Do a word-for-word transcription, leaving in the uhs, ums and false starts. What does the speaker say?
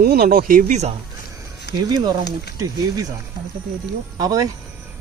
മൂന്നുണ്ടോ heavy സാധനം. Heavy എന്ന് പറഞ്ഞാൽ മുറ്റ് ഹെവി സാധനം. അപ്പോൾ ദേ.